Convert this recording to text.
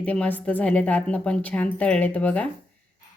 ते मस्त झालेत, आतनं पण छान तळलेत बघा.